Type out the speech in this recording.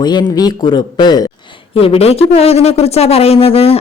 ONV Kurup. എവിടേക്ക് പോയതിനെ കുറിച്ചാ പറയുന്നത്?